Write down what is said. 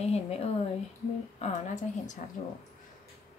เห็นไหมเอ่ยไม่น่าจะเห็นชัดอยู่